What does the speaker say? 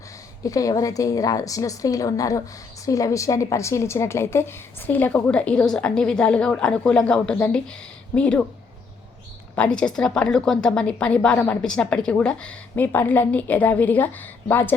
ఇక ఎవరైతే ఈ రాశిలో స్త్రీలు ఉన్నారో స్త్రీల విషయాన్ని పరిశీలించినట్లయితే స్త్రీలకు కూడా ఈరోజు అన్ని విధాలుగా అనుకూలంగా ఉంటుందండి. మీరు పనిచేస్తున్న పనులు కొంతమంది పని భారం అనిపించినప్పటికీ కూడా మీ పనులన్నీ యథావిధిగా బాధ్యత.